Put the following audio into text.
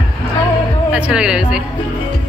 अच्छा लग रहा है वैसे।